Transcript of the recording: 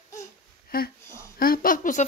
Heh. Heh, bak Mustafa.